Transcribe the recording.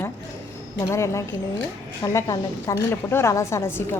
இந்த மாதிரி எல்லாம் கிள்ளி நல்லா தண்ணியில் போட்டு ஒரு அலசு அலசிக்கோங்க.